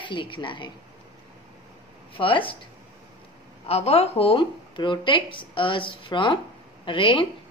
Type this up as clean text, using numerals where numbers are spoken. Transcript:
लिखना है। First, our home protects us from rain.